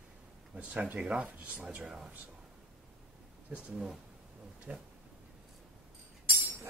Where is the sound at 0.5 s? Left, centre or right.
Right.